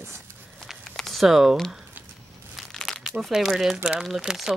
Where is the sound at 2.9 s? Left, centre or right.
Centre.